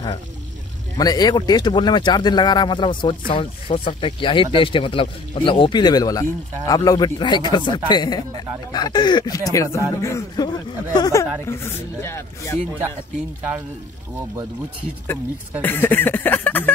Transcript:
हाँ, मैंने एक टेस्ट बोलने में 4 दिन लगा रहा, मतलब सोच सकते हैं क्या ही टेस्ट है, मतलब ओपी लेवल वाला। आप लोग भी ट्राई कर सकते हैं। अबे हम बता रहे कैसे 3-4 वो बदबू चीज को मिक्स करके।